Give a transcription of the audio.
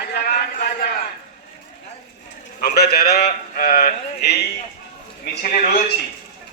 আমরা যারা এই মিছিলে রয়েছি।